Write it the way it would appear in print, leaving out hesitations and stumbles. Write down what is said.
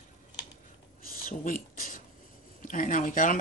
Sweet. All right, now we got them.